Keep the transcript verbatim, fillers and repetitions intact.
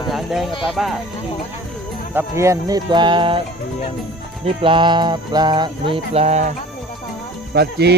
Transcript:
หางแดงกับปลาบ้า ตะเพียนนี่ปลาเพียนนี่ปลาปลามีปลา ปลาจี